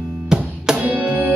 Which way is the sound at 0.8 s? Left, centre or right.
Right.